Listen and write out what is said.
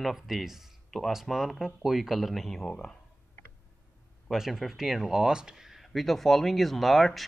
Of these, तो आसमान का कोई कलर नहीं होगा। Question 50 and last, which the following is not